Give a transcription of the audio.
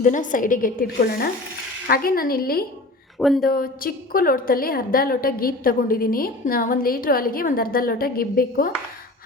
ಇದನ್ನು ಸೈಡಿಗೆ ಎತ್ತಿಟ್ಕೊಳ್ಳೋಣ. ಹಾಗೆ ನಾನಿಲ್ಲಿ ಒಂದು ಚಿಕ್ಕ ಲೋಟದಲ್ಲಿ ಅರ್ಧ ಲೋಟ ಗೀಪ್ ತಗೊಂಡಿದ್ದೀನಿ. 1 ಲೀಟ್ರ್ ಹಾಲಿಗೆ ಒಂದು ಅರ್ಧ ಲೋಟ ಗೀಪ್ ಬೇಕು.